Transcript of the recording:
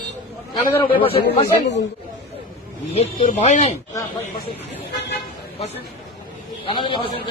কানে উঠে বসেন, বসেন। মৃত্যুর ভয় নেই। বসেন, বসেন, কানে বসেন।